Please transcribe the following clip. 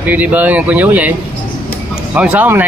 Đi bơi nha cô chú vậy. Con số hôm nay.